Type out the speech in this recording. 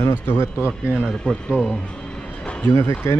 Bueno, esto fue todo aquí en el aeropuerto John F. Kennedy.